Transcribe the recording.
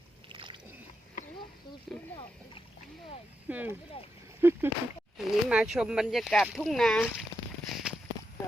วันนี้มาชมบรรยากาศทุ่งนา